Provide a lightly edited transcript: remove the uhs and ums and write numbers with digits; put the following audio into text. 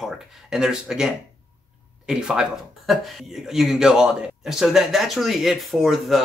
Park. And there's, again, 85 of them. You can go all day. So that's really it for the